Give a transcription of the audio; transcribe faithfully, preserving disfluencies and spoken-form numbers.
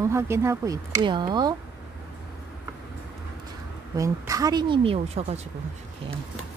확인하고 있고요. 웬 파리님이 오셔가지고 이렇게.